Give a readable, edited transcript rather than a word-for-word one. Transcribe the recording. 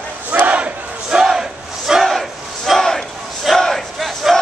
Strike! Strike! Strike! Strike! Strike!